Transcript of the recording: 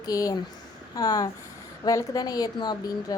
Okay, விளக்கு தானே ஏற்றணும் அப்படின்ற.